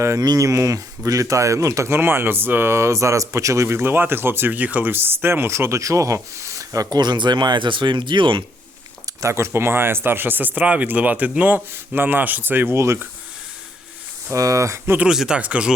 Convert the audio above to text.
Мінімум вилітає, ну так нормально, зараз почали відливати, хлопці в'їхали в систему, що до чого. Кожен займається своїм ділом. Також допомагає старша сестра відливати дно на наш цей вулик. Ну, друзі, так скажу.